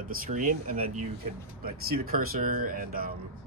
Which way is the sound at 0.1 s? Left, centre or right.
Right.